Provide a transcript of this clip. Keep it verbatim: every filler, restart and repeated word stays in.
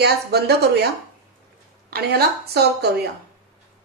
Gas बंद करूया आणि ह्याला सर्व करूया.